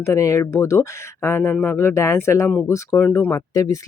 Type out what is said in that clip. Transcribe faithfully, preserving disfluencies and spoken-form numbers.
ಅಂತಲೇ ಹೇಳ್ಬೋದು. ನನ್ನ ಮಗಳು ಡ್ಯಾನ್ಸ್ ಎಲ್ಲ ಮುಗಿಸ್ಕೊಂಡು ಮತ್ತೆ ಬಿಸಿಲು.